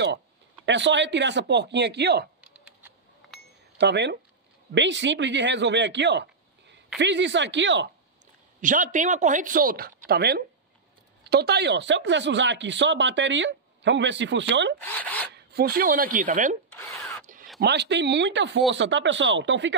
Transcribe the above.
Ó. É só retirar essa porquinha aqui, ó. Tá vendo? Bem simples de resolver aqui, ó. Fiz isso aqui, ó. Já tem uma corrente solta, tá vendo? Então tá aí, ó. Se eu quisesse usar aqui só a bateria, vamos ver se funciona. Funciona aqui, tá vendo? Mas tem muita força, tá, pessoal? Então fica